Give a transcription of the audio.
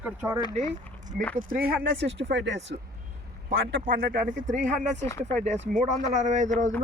ఇక్కడ చూడండి, మీకు 365 డేస్ పంట పండటానికి 365 డేస్, 365 రోజులు.